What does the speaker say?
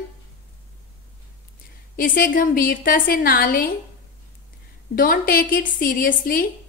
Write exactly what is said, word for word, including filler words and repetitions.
इसे गंभीरता से ना लें। Don't take it seriously.